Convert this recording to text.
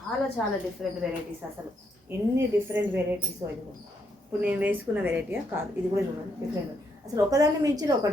చాలా చాలా different varieties. అసలు ఎన్ని డిఫరెంట్ వెరైటీస్. ఇది ఇప్పుడు నేను వేసుకున్న వెరైటీయా కాదు, ఇది కూడా చూడండి డిఫరెంట్. అసలు ఒకదాన్ని మించి ఒకటి.